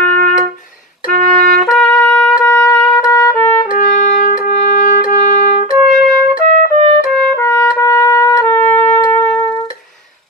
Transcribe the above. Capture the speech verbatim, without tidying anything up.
(no speech)